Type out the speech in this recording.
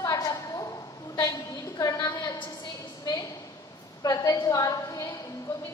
Part आपको 2 time read करना है अच्छे से। इसमें प्रत्यय जो आ रखे हैं उनको भी।